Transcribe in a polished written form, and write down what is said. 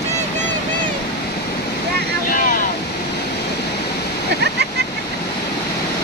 Ya Allah.